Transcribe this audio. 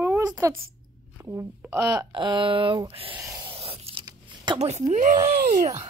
What was that? Uh-oh. Come with me!